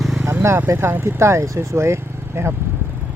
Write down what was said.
หันหน้าไปทางทิศใต้สวยๆนะครับ